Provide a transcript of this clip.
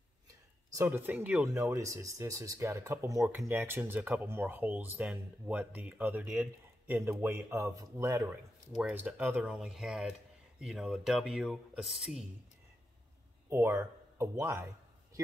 So the thing you'll notice is this has got a couple more connections, a couple more holes than what the other did in the way of lettering, whereas the other only had, you know, a W, a C, or a Y.